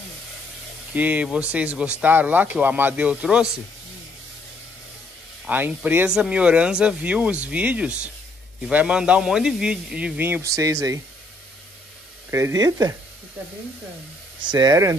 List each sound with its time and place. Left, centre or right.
0.9 s speech: centre
5.5 s speech: centre
12.3 s speech: centre
14.4 s speech: centre